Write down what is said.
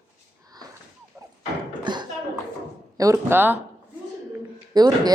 ఎవరికా? ఎవరికి?